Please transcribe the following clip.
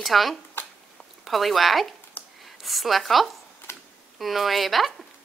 Tongue, Poliwag, Slakoth, Noibat,